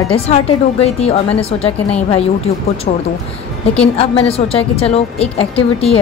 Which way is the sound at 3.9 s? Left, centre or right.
Left.